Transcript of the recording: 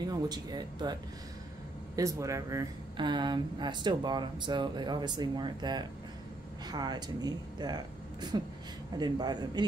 On what you get, but it's whatever. I still bought them, so they obviously weren't that high to me that I didn't buy them.